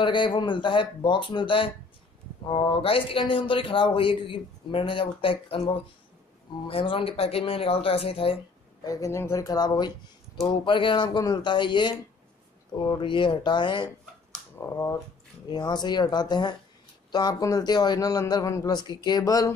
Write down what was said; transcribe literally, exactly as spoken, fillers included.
Colour का एक वो मिलता है, बॉक्स मिलता है। और गाइस की कंडीशन थोड़ी ख़राब हो गई है क्योंकि मैंने जब पैक अनबॉक्स अमेज़न के पैकेज में निकाला तो ऐसे ही था, पैकेजिंग थोड़ी ख़राब हो गई। तो ऊपर के आपको मिलता है ये, तो और ये हटाएँ और यहाँ से ये हटाते हैं तो आपको मिलती है ओरिजिनल अंदर वन प्लस की केबल।